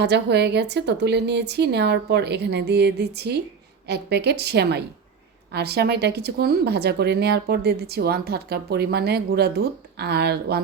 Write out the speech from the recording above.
ভাজা হয়ে গেছে, তো তুলে নিয়েছি। নেওয়ার পর এখানে দিয়ে দিচ্ছি এক প্যাকেট সেমাই। আর সেমাইটা কিছুক্ষণ ভাজা করে নেওয়ার পর দিয়ে দিচ্ছি 1/3 কাপ পরিমাণে গুঁড়া দুধ আর 1